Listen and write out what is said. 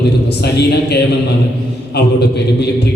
വന്നിരുന്നു. സലീന KM എന്നാണ് അവളുടെ പേര്. മിലിറ്ററി.